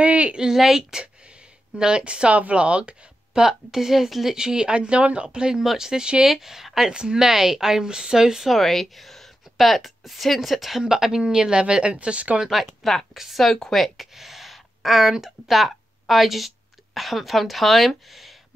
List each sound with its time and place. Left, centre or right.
0.0 s a sound: right
0.4 s speech: centre
3.4 s speech: centre
5.6 s speech: centre
6.9 s speech: right
8.5 s a woman's voice: centre
10.8 s speech: centre; by 12.4 s right
12.4 s speech: centre
14.1 s speech: centre